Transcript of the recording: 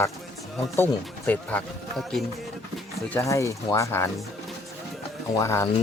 กวางตุ้งเศษผักก็กิน หรือจะให้หัวอาหาร